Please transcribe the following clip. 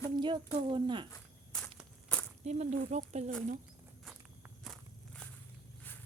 มันเยอะเกินอ่ะ นี่มันดูรกไปเลยเนาะ